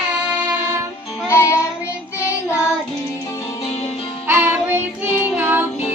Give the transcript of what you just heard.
Everything I'll be, everything I'll be.